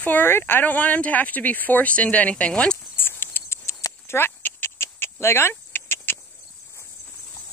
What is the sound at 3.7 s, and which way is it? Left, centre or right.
Dog, left.